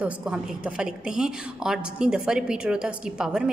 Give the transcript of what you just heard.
तो उसको हम एक दफ़ा लिखते हैं और जितनी दफ़ा रिपीट होता है उसकी पावर में।